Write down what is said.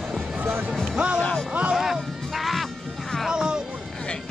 Hallo, hallo. Hallo.